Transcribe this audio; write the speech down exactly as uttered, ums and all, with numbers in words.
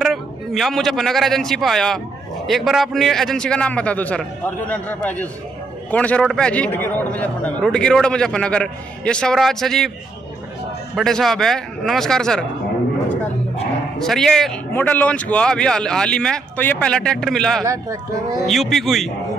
यहाँ मुजफ्फरनगर एजेंसी पर आया, एक बार अपनी एजेंसी का नाम बता दो सर। अर्जुन एंटरप्राइजेस। कौन से रोड पे है जी? रुड़की रोड मुजफ्फरनगर। रुड़की रोड मुजफ्फरनगर। ये स्वराज से जी बड़े साहब है। नमस्कार सर। सर ये मॉडल लॉन्च हुआ अभी हाल, हाल ही में, तो ये पहला ट्रैक्टर मिला यूपी कोई।